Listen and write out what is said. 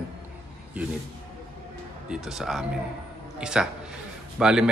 Unit dito sa amin. Isa. Bali.